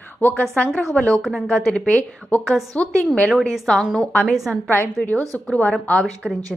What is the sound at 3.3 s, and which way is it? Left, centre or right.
Speech, centre.